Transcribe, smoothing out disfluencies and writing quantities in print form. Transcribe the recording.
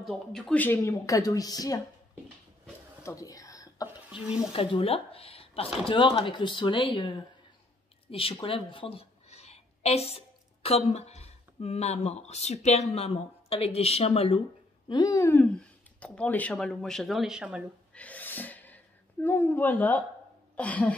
Donc, du coup, j'ai mis mon cadeau ici. Hein. Attendez, hop, j'ai mis mon cadeau là. Parce que dehors, avec le soleil, les chocolats vont fondre. S comme maman, super maman, avec des chamallows. Trop bon les chamallows, moi j'adore les chamallows. Donc voilà.